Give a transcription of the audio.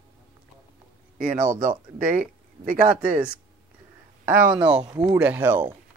You know, they got this, I don't know who the hell.